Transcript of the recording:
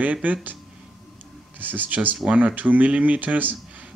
A bit. This is just 1 or 2 millimeters.